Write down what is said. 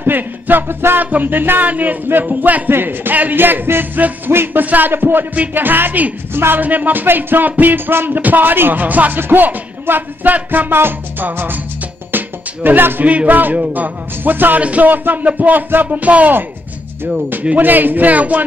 Circle size from the 9-inch Smith and Wesson. LEX's look sweet beside the Puerto Rican hottie. Smiling in my face, Don P from the party. Pop the cork and watch the sun come out. The luxury route. What's all the sauce? I'm the boss of them all. When A sound 1.